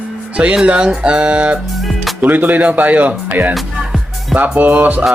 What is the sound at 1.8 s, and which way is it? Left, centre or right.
Music, centre.